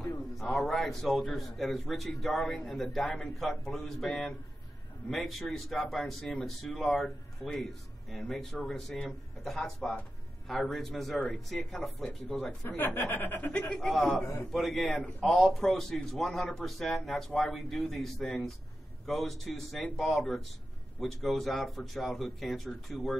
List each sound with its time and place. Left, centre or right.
0.4 s speech: centre
12.6 s speech: left
13.5 s a man's voice: centre
14.5 s speech: centre